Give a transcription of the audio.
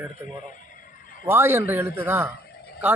இடத்துக்கு வரோம். வா என்ற எழுத்து தான்.